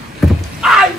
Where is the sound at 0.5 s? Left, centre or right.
Centre.